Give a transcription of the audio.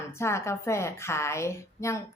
ชากาแฟขายยัง